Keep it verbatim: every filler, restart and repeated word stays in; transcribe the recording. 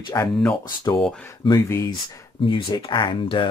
And not store movies, music and uh,